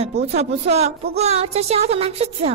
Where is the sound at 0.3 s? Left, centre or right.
Right.